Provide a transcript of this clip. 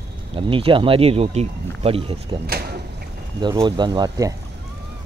अब नीचे हमारी रोटी पड़ी है इसके अंदर, जो रोज़ बनवाते हैं।